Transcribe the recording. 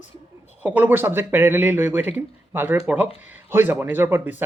সকলোবোৰ subject parallelly লৈ গৈ থাকিম। ভালদৰে পঢ়ক, হৈ যাব, নিজৰ ওপৰত বিশ্বাস।